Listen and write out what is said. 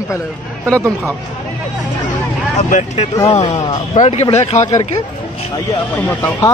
पहले तुम खाओ। अब बैठे तो हाँ, बैठ के बढ़िया खा करके आइए आप तुम बताओ। हाँ।